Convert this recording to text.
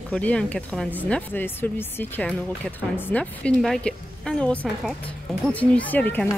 Collier 1,99 €. Vous avez celui-ci qui est à 1,99 €. Une bague 1,50 €. On continue ici avec un